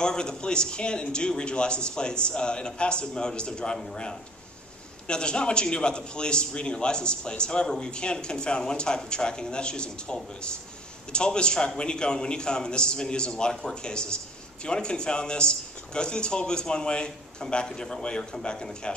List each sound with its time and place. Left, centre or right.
0.0 s a man's voice: centre